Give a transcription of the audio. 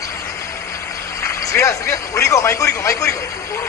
Shriya, Shriya, ഊരിക്കോ, മൈക്കൂരിക്കോ, മൈക്കൂരിക്കോ.